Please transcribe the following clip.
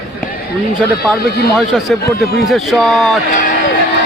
Winning শটে পারবে কি মহেশ্বর সেভ করতে? প্রিন্সের শট।